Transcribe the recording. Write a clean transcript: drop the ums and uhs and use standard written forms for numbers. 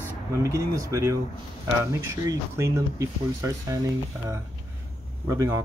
When beginning this video, make sure you clean them before you start sanding. Rubbing